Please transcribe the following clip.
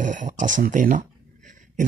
قسنطينة.